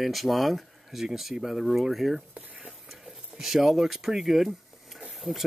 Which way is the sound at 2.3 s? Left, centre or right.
Right.